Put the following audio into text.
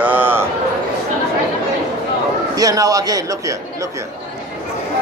Yeah, now again, look here, look here.